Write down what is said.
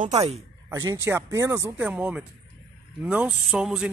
Então tá aí. A gente é apenas um termômetro. Não somos.